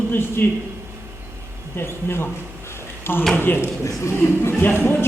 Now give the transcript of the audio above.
Присутності. Де? Нема. Ага, є. Я хочу.